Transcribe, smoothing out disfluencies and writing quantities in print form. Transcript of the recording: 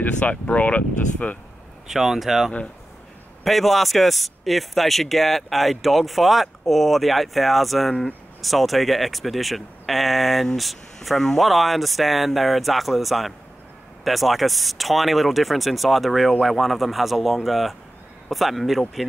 Just like brought it just for show and tell. Yeah. People ask us if they should get a Dogfight or the 8000 Saltiga Expedition, and from what I understand, they're exactly the same. There's like a tiny little difference inside the reel where one of them has a longer, what's that middle pin